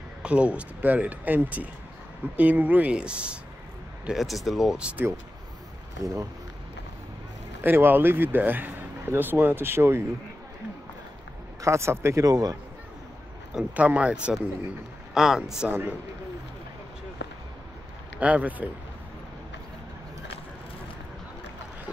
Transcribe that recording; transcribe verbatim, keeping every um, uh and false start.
Closed, buried, empty, in ruins. The earth is the Lord still, you know. Anyway, I'll leave you there. I just wanted to show you. Cats have taken over, and termites and ants and everything.